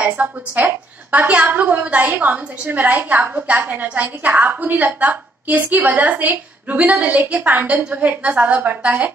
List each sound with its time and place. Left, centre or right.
0.0 s a woman's voice: right